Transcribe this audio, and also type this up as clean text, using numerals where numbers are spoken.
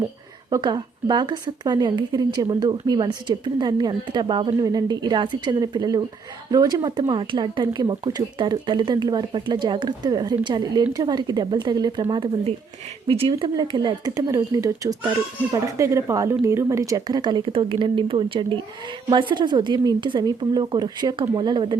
ఒక భాగసత్వాన్ని అంగీకరించే ముందు మీ మనసు చెప్పిన దాన్ని అంతటా భావనను వినండి. ఈ రాశికి చెందిన పిల్లలు రోజు మొత్తం ఆటలాడటానికి మక్కువ చూపుతారు. తల్లిదండ్రులు వారి పట్ల జాగ్రత్త వ్యవహరించాలి. లేని వారికి దెబ్బలు తగిలే ప్రమాదం ఉంది. మీ జీవితంలోకెల్లా అత్యుత్తమ రోజుని ఈరోజు చూస్తారు. మీ పడక దగ్గర పాలు, నీరు మరియు చక్కెర కలయికతో గిన్నెను నింపి ఉంచండి. మరుసటి రోజు ఉదయం మీ ఇంటి సమీపంలో ఒక వృక్ష యొక్క మూలాల వద్ద.